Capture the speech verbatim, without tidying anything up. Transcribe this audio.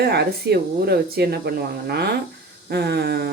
அரிசியை ஊற வச்சு என்ன பண்ணுவாங்கன்னா.